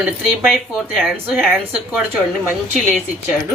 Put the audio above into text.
3/4 hands. Hands కూడా చూడండి, మంచి లేస్ ఇచ్చాడు.